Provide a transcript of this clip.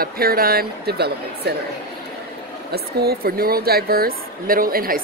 Paradigm Development Center, a school for neurodiverse middle and high